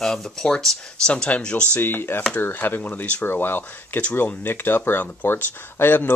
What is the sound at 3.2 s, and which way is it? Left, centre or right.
Speech, left.